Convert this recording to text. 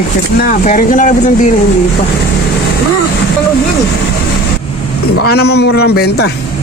Check na. Pero yung kinakabit ng dino, hindi pa. Ah, panood yan eh. Baka naman mura lang benta.